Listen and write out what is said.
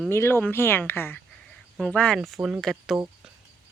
มีลมแรงค่ะ มื้อวานฝนก็ตก